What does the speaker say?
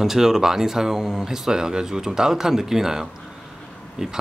전체적으로 많이 사용했어요. 그래가지고 좀 따뜻한 느낌이 나요. 이